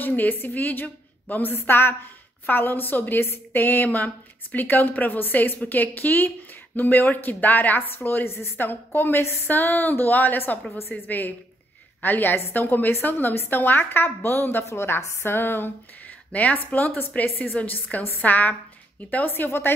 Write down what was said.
Nesse vídeo, vamos estar falando sobre esse tema, explicando para vocês, porque aqui no meu orquidário as flores estão começando, olha só para vocês verem. Aliás, estão começando não, estão acabando a floração, né? As plantas precisam descansar. Então, assim, eu vou estar